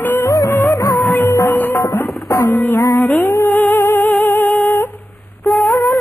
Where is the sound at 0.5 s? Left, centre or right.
Left.